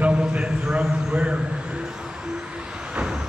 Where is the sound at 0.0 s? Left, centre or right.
Right.